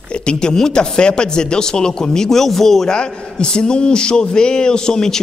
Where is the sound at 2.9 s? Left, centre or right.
Centre.